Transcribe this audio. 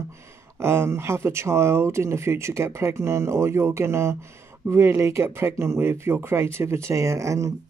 to have a child in the future, get pregnant, or you're going to really get pregnant with your creativity and